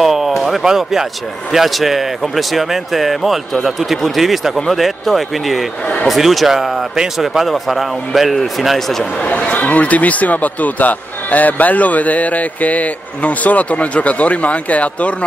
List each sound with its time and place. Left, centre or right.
0.0 s a sound: centre
1.5 s speech: centre
9.2 s a man's voice: left